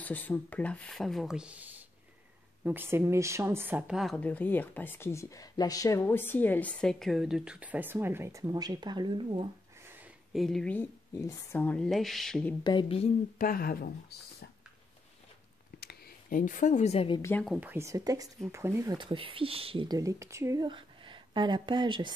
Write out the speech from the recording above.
Son plat favori. Donc c'est méchant de sa part de rire parce que la chèvre aussi, elle sait que de toute façon, elle va être mangée par le loup, hein. Et lui, il s'en lèche les babines par avance. Et une fois que vous avez bien compris ce texte, vous prenez votre fichier de lecture à la page.